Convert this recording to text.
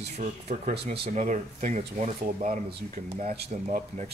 For Christmas. Another thing that's wonderful about them is you can match them up next.